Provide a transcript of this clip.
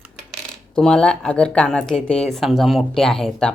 तुम्हाला अगर कानातले ते समजा मोठे आहेत तर.